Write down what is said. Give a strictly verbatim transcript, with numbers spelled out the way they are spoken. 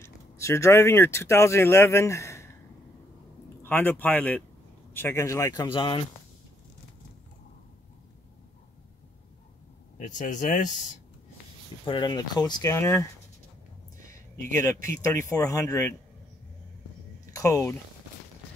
So you're driving your two thousand eleven Honda Pilot. Check engine light comes on. It says this. You put it on the code scanner. You get a P thirty-four hundred code.